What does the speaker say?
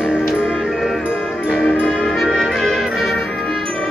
(no speech)